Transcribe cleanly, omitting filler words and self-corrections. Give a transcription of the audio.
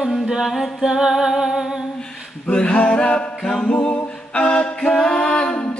Datang, berharap kamu akan.